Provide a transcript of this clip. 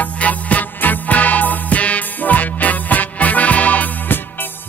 (no speech)